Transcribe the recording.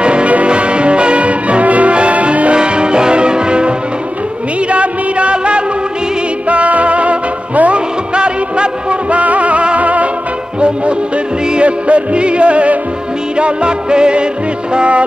Mira, mira la lunita con su carita curva, como se ríe, mira la que risa.